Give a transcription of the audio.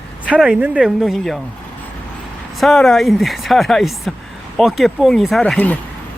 살아있는데 운동신경. 살아있네, 살아있어. 어깨 뽕이 살아있네.